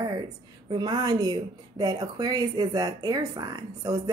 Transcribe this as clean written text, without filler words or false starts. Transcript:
Words remind you that Aquarius is an air sign, so it's